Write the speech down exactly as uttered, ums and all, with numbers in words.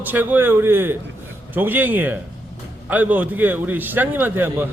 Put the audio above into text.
최고의 우리 종쟁이. 아니 뭐 어떻게 우리 시장님한테 한번.